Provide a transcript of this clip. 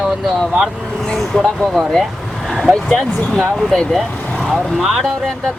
ಒಂದು ವಾರ್ನಿಂಗ್ ಕೊಡಕ್ಕೆ ಹೋಗವ್ರೆ, by chance ಹಿಂಗೆ ಆಗ್ಬಿಟ್ಟೈತೆ. ಅವ್ರು ಮಾಡವ್ರೆ ಅಂತ.